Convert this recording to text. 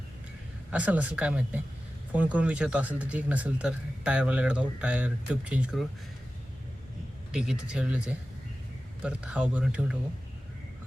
असेल नसेल काय माहीत नाही. फोन करून विचारतो, असेल तर ठीक, नसेल तर टायरवाल्याकडे जाऊ, tyre tube change करू. ठीक आहे, ते ठेवलेलंच आहे. परत हवा भरून ठेवून टाकू.